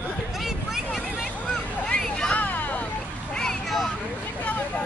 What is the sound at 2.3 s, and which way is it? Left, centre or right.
Vehicle, left.